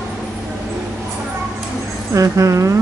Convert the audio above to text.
อือหือ